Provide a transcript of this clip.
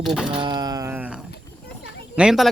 Ngayon talaga.